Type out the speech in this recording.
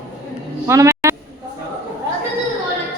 మనం.